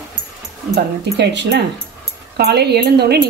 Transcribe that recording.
பாருங்கள், திக்காயிடுச்சுல. காலையில் எழுந்தோடனே.